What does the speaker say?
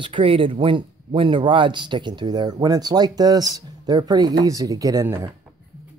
Created when the rod's sticking through there. When it's like this, they're pretty easy to get in there.